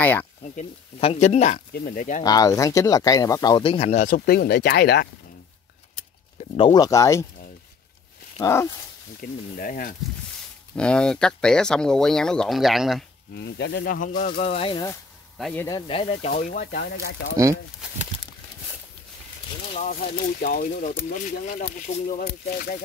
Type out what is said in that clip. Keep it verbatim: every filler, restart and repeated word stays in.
À. Tháng chín. Tháng chín à. Chín mình để trái. Ờ, tháng chín là cây này bắt đầu tiến hành xúc tiến mình để trái rồi đó. Ừ. Đủ lực rồi. Ừ. Đó. Tháng chín mình để ha. À, cắt tỉa xong rồi quay ngang nó gọn gàng nè. Ừ, cho nên nó không có, có ấy nữa. Tại vì để để nó chồi quá trời nó ra chồi. Ừ. Nó lo phải nuôi chồi nuôi đồ tùm lum chứ nó đâu có cung vô cái cái.